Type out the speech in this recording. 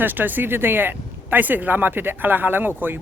Manchester City အသင်းရဲ့တိုက်စစ်ကစားသမားဖြစ်တဲ့ Erling Haaland ကိုခေါ်ယူ